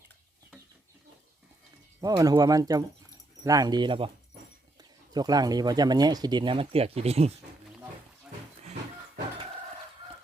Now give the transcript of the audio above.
ว่ามันหัวมันจะ ล่างดีแล้วบ่ จกล่างดีบ่จะมันแงะขี้ดินนะมันเกลือกขี้ดิน